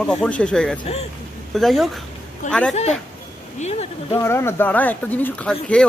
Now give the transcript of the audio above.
কখন শেষ হয়ে গেছে। তো যাই হোক, আর একটা দাঁড়া না দাঁড়া, একটা জিনিস খেয়ে।